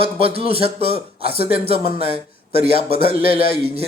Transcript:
मत बदलू शकतं असं त्यांचं म्हणणं आहे. तर या बदललेल्या इंजिन.